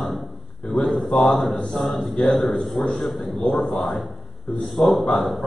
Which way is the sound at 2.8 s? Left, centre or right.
Left.